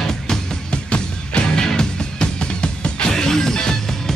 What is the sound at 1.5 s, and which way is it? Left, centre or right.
Music, centre.